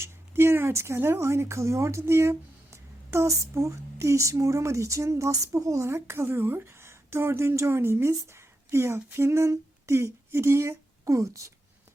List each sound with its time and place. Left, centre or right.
0.0 s speech: right